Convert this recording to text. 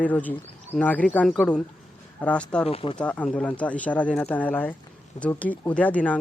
रोजी नागरिकांकडून रास्ता रोकोचा आंदोलनाचा इशारा देण्यात आलेला आहे, जो की उद्या दिनांक.